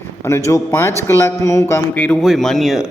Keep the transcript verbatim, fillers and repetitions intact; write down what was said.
અને જો પાંચ કલાકનું કામ કર્યું હોય માન્ય.